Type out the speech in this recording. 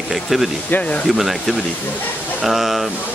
Activity, human activity.